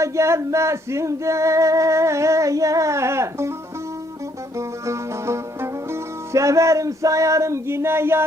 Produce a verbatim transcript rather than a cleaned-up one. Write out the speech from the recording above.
Gelmesin diye. Severim sayarım yine yar.